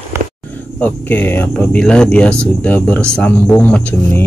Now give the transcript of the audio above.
Oke, apabila dia sudah bersambung macam ni,